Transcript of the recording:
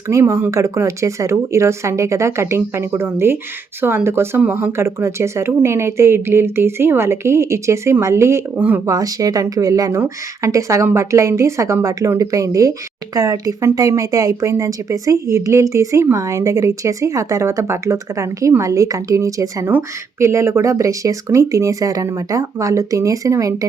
మొహం కడుక్కుని వచ్చేసారు. ఈరోజు సండే కదా, కటింగ్ పని కూడా ఉంది. సో అందుకోసం మొహం కడుక్కుని వచ్చేసారు. నేనైతే ఇడ్లీలు తీసి వాళ్ళకి ఇచ్చేసి మళ్ళీ వాష్ చేయడానికి వెళ్ళాను. అంటే సగం బట్టలు అయింది, సగం బట్టలు ఉండిపోయింది. ఇక టిఫిన్ టైం అయితే అయిపోయిందని చెప్పేసి ఇడ్లీలు తీసి మా ఆయన దగ్గర ఇచ్చేసి ఆ తర్వాత బట్టలు ఉతకడానికి మళ్ళీ కంటిన్యూ చేశాను. పిల్లలు కూడా బ్రష్ చేసుకుని తినేసారనమాట. వాళ్ళు తినేసిన వెంటనే.